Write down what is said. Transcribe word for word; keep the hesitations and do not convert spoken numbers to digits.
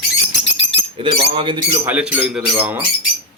এদের বাবা মা কিন্তু ছিল ভাইলেট ছিল কিন্তু এদের বাবা মা।